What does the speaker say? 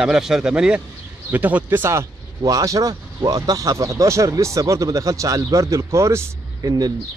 عملها في شهر 8 بتاخد 9 و10 وقطعها في 11، لسه برده ما دخلتش على البرد القارس ان.